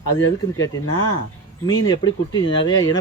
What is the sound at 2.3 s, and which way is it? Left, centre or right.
Speech, centre.